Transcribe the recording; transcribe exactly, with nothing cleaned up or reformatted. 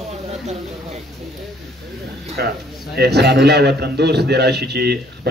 احسان الله وطن دوست دې راشي چې.